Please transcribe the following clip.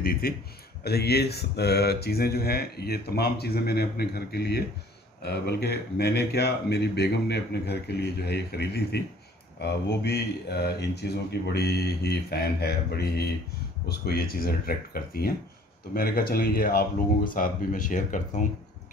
दी थी। अच्छा, ये चीज़ें जो हैं, ये तमाम चीज़ें मैंने अपने घर के लिए, बल्कि मैंने क्या, मेरी बेगम ने अपने घर के लिए जो है ये ख़रीदी थी। वो भी इन चीज़ों की बड़ी ही फ़ैन है, बड़ी ही उसको ये चीज़ें अट्रैक्ट करती हैं। तो मैंने कहा चलें ये आप लोगों के साथ भी मैं शेयर करता हूँ।